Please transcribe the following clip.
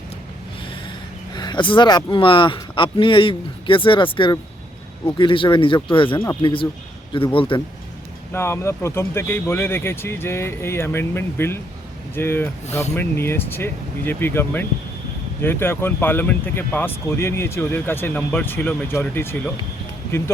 আচ্ছা স্যার, আপনি এই কেসের আজকের উকিল হিসেবে নিযুক্ত হয়েছেন, আপনি কিছু যদি বলতেন। না, আমরা প্রথম থেকেই বলে রেখেছি যে এই অ্যামেন্ডমেন্ট বিল যে গভর্নমেন্ট নিয়ে এসছে, বিজেপি গভর্নমেন্ট, যেহেতু এখন পার্লামেন্ট থেকে পাস করিয়ে নিয়েছে, ওদের কাছে নাম্বার ছিল, মেজরিটি ছিল, কিন্তু।